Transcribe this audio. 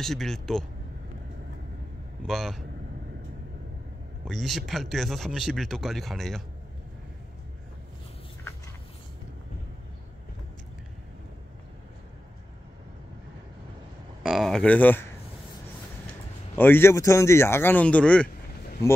31도, 뭐 28도에서 31도까지 가네요. 아, 그래서 이제부터는 이제 야간 온도를